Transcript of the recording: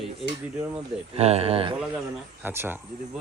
এই ভিডিওর মধ্যে হ্যাঁ, হ্যাঁ। বলা যাবে না। আচ্ছা। যদি।